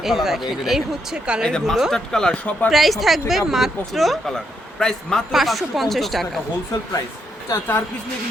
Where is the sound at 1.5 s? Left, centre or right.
Centre.